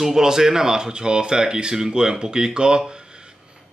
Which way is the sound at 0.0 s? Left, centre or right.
Centre.